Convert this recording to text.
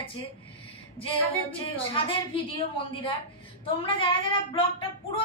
আছে যে হচ্ছে সাধের ভিডিও মন্দিরার। তোমরা যারা যারা ব্লগটা পুরো